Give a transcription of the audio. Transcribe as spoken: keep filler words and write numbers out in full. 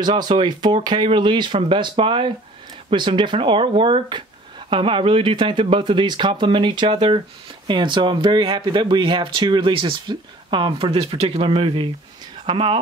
There's also a four K release from Best Buy with some different artwork. Um, I really do think that both of these complement each other, and so I'm very happy that we have two releases um, for this particular movie. Um, I